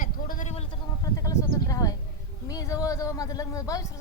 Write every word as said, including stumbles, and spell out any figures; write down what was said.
थोडं जरी बोललं तर तुम्हाला प्रत्येकाला स्वतंत्र हवं आहे. मी जवळजवळ माझं लग्न बावीस.